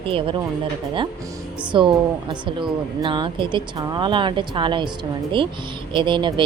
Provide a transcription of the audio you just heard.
ఎవరు ఉండరు కదా. సో అసలు నాకైతే చాలా అంటే చాలా ఇష్టం అండి. ఏదైనా.